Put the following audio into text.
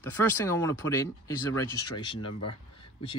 The first thing I want to put in is the registration number, which